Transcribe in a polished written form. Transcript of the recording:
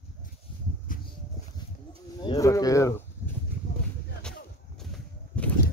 E aí, vaqueiro?